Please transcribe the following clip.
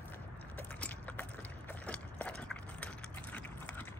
(no speech)